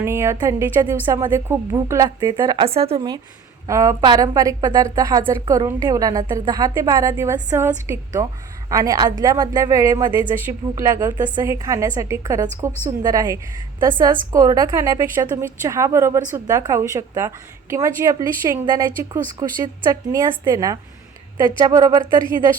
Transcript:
आणि थंडीच्या दिवसामध्ये खूप भूक लागते, तर असा तुम्ही पारंपरिक पदार्थ हा जर करून ठेवला ना तर 10 ते 12 दिवस सहज टिकतो आणि आदल्यामधल्या वेळेमध्ये जशी भूक लागेल तसं हे खाण्यासाठी खरंच खूप सुंदर आहे. तसंच कोरडं खाण्यापेक्षा तुम्ही चहाबरोबरसुद्धा खाऊ शकता किंवा जी आपली शेंगदाण्याची खुसखुशीत चटणी असते ना त्याच्याबरोबर तर ही.